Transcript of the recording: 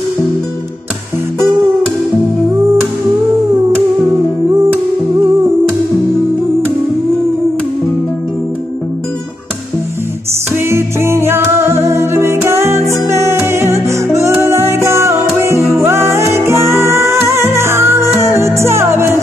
Sweet dream, young, began Spain, but like how we were again. I'm in the top.